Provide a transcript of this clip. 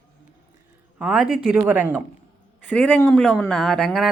ఆది తిరువరంగం. శ్రీరంగంలో ఉన్న రంగనాథ.